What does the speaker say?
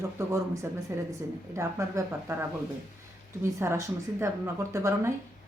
রক্ত গরম হয়েছে, আপনি ছেড়ে দিয়েছেন, এটা আপনার ব্যাপার। তারা বলবে তুমি ছাড়ার সময় চিন্তা ভাবনা করতে পারো নাই।